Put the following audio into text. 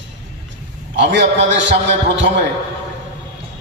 আমি আপনাদের সামনে প্রথমে